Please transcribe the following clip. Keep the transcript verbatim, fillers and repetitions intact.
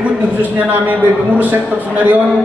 Khususnya nami pengurus sektor Sunarion.